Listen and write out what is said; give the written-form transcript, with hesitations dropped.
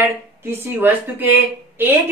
किसी वस्तु के एक